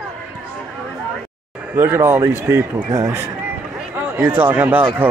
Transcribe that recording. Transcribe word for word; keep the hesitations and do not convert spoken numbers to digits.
Look at all these people, guys. You're talking about